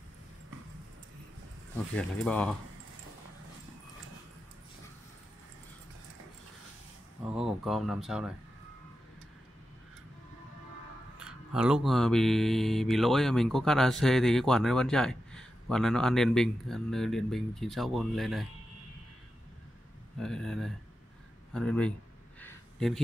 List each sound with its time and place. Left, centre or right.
2.0 s mantra: centre
7.2 s mantra: centre
11.1 s mantra: centre
20.2 s mantra: centre
22.4 s a sound: centre